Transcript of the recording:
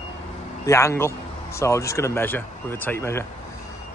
The angle. So I'm just going to measure with a tape measure.